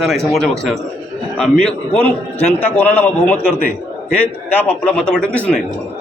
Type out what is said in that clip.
नाही समोरच्या पक्षात. मी कोण जनता कोणाला बहुमत करते हे त्या आपल्या मतपेटीत दिसून येईल.